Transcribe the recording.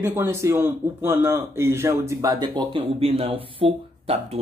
Ebyen konnen se yon ou pran nan, jan yo di ba dè kòken oubyen nan yon fo tab.